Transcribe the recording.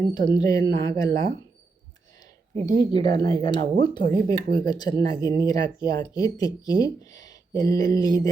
ತೊಂದರೆ ಏನಾಗಲ್ಲ. ಇಡೀ ಗಿಡನ ಈಗ ನಾವು ತೊಳಿಬೇಕು. ಈಗ ಚೆನ್ನಾಗಿ ನೀರು ಹಾಕಿ ಹಾಕಿ ತಿಕ್ಕಿ ಎಲ್ಲೆಲ್ಲಿ ಇದೆ.